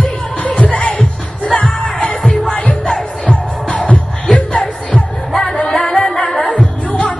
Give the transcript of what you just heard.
To the H, to the R, S, E, Y, you thirsty? You thirsty? Na na na na na na. You want